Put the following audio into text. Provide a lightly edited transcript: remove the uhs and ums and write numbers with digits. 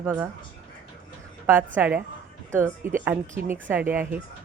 बघा, पाच साड्या. तर इथे आणखीन एक साडी आहे.